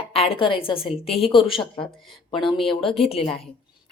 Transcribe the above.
Add करायचं असेल तेही करू शकतात, पण मी एवढं घेतलेलं आहे.